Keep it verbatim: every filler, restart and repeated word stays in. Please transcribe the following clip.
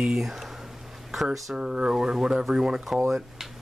The cursor or whatever you want to call it.